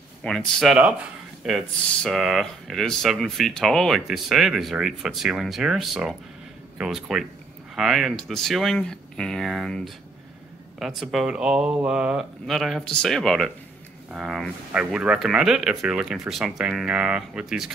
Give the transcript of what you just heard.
When it's set up, it is 7 feet tall, like they say. These are 8-foot ceilings here, so it goes quite high into the ceiling, and that's about all that I have to say about it. I would recommend it if you're looking for something with these.